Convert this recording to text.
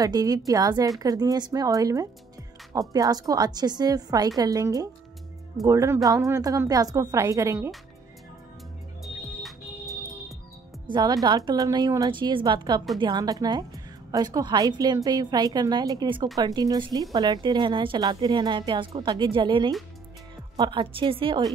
कटी हुई प्याज ऐड कर दी है इसमें ऑयल में, और प्याज को अच्छे से फ्राई कर लेंगे। गोल्डन ब्राउन होने तक हम प्याज को फ्राई करेंगे। ज़्यादा डार्क कलर नहीं होना चाहिए, इस बात का आपको ध्यान रखना है। और इसको हाई फ्लेम पे ही फ्राई करना है, लेकिन इसको कंटिन्यूसली पलटते रहना है, चलाते रहना है प्याज को, ताकि जले नहीं और अच्छे से और।